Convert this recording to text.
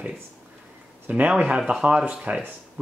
Piece. So now we have the hardest case.